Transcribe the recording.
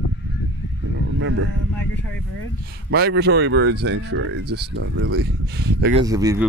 I don't remember. Migratory birds. Migratory bird sanctuary. Just not really. I guess if you